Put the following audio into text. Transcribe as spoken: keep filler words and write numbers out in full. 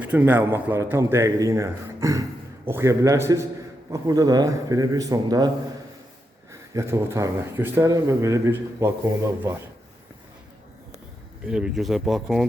Bütün məlumatları tam dəqiqliyi ilə oxuya bilərsiniz. Bax, burada da belə bir sonda yataq otağını göstərirəm və belə bir balkonu da var. Belə bir gözəl balkon.